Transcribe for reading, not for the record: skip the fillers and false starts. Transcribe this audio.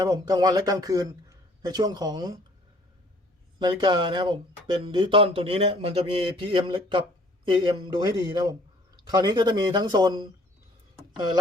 ผมกลางวันและกลางคืนในช่วงของ นาฬิกานะครับผมเป็นดิจิตอลตัวนี้เนี่ยมันจะมี PM กับ AM ดูให้ดีนะครับผมคราวนี้ก็จะมีทั้งโซน